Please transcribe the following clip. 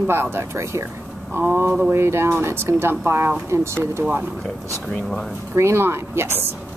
Bile duct right here. All the way down, it's going to dump bile into the duodenum. Okay, this green line. Green line, yes.